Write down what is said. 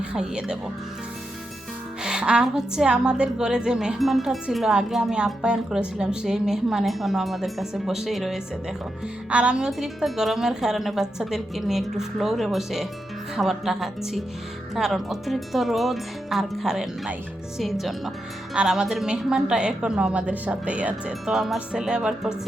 খাইয়ে দেব। আর হচ্ছে আমাদের ঘরে যে মেহমানটা ছিল, আগে আমি আপ্যায়ন করেছিলাম, সেই মেহমান এখনও আমাদের কাছে বসেই রয়েছে দেখো। আর আমি অতিরিক্ত গরমের কারণে বাচ্চাদেরকে নিয়ে একটু ফ্লোরে বসে খাবারটা খাচ্ছি, কারণ অতিরিক্ত রোদ আর কারেন্ট নাই সেই জন্য। আর আমাদের মেহমানটা এখনও আমাদের সাথেই আছে। তো আমার ছেলে আবার করছে।